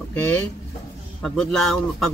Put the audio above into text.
Okay? Pagod lang.